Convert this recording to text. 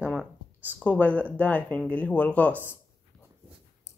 تمام. Scuba diving اللي هو الغوص.